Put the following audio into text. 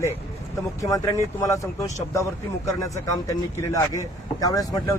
तर मुख्यमंत्र्यांनी तुम्हाला सांगतो, शब्दावरती मुकरण्याचं काम त्यांनी केलेलं आहे. त्यावेळेस म्हटलं.